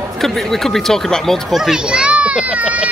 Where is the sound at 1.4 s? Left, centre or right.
Centre.